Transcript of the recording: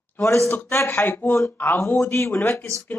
والاستقطاب هيكون عمودي، ونركز في كلمة.